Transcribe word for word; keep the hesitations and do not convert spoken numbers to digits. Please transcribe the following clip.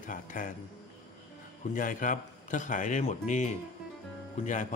ถาดแทน คุณยายครับ ถ้าขายได้หมดนี่ คุณยายพอ